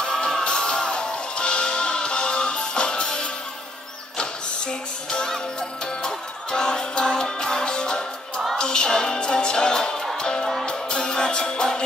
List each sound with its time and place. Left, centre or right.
0.0 s music: centre
5.1 s music: centre